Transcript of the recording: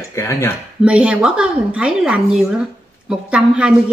Cá nha. Mì Hàn Quốc á, mình thấy nó làm nhiều lắm, 120.